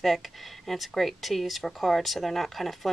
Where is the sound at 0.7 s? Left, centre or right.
Centre.